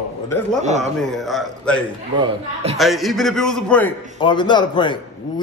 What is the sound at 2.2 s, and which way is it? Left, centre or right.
Speech, centre.